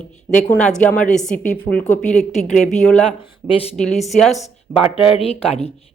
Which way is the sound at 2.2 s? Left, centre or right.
Left.